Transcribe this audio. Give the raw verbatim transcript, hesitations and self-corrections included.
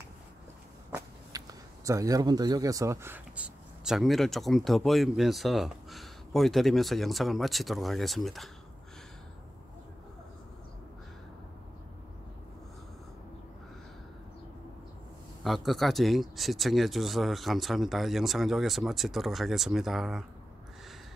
자, 여러분들 여기서 장미를 조금 더 보이면서 보여드리면서 영상을 마치도록 하겠습니다. 아, 끝까지 시청해 주셔서 감사합니다. 영상은 여기서 마치도록 하겠습니다.